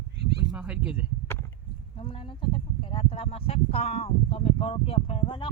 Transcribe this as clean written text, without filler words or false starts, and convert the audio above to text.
પછી માં હરગે જાય. હમણાં નતો કહેતો કે રાતડામાં છે કામ, તમે પરોટિયા ફેરવા.